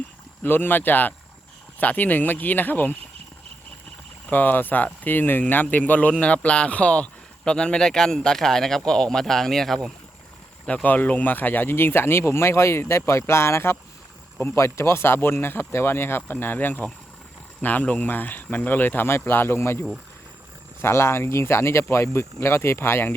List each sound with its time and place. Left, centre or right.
0.4 s speech: left
4.3 s speech: left; by 9.9 s centre
10.8 s speech: centre
20.8 s speech: left